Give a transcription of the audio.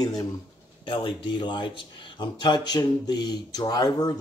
Them LED lights. I'm touching the driver,